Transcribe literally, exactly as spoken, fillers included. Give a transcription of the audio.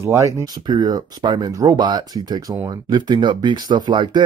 Lightning, Superior Spider-Man's robots he takes on, lifting up big stuff like that.